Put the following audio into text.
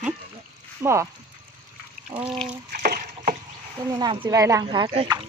บ่ โอ้ บ่มีน้ำสิไว้ล้างผักเลย